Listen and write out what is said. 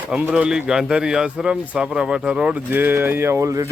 અમરોલી ગાંધારી આશ્રમ, સાપરાપાઠા road, જે અહીંયા already.